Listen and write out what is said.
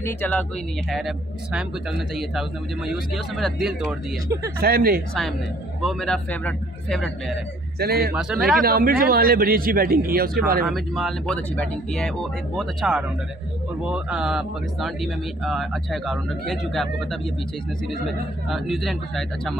नहीं चला, कोई नहीं है, खैर है। साइम को चलना चाहिए था, उसने मुझे मायूस किया, उसने मेरा दिल तोड़ दिया। साइम ने? साइम ने, वो मेरा favourite favourite player है। चले, लेकिन आमिर जमाल ने बड़ी अच्छी बैटिंग की है, उसके बारे में। आमिर जमाल ने बहुत अच्छी बैटिंग की है, वो एक बहुत अच्छा ऑलराउंडर है और वो पाकिस्तान टीम में भी अच्छा एक ऑलराउंडर खेल चुका है। आपको पता भी है, पीछे इसने सीरीज़ में न्यूजीलैंड को शायद अच्छा।